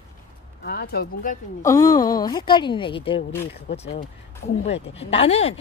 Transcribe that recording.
아, 저 문가드니. 헷갈리는 애기들 우리 그거 좀 공부해야 돼. 나는.